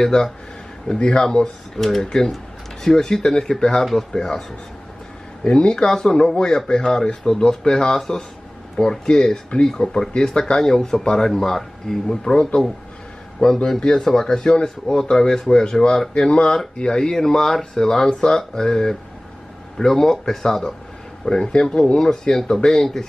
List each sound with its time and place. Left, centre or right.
0.1 s speech: left
13.7 s speech: centre